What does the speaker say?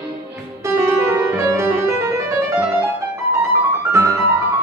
(no speech)